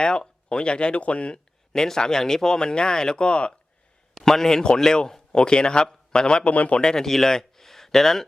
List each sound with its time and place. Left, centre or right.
0.0 s a man's voice: left
1.7 s speech: centre
4.1 s a man's voice: centre
6.5 s speech: left
6.8 s speech: centre